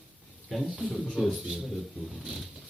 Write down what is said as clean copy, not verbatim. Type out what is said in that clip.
Конечно, Всё, пожалуйста, честно, это.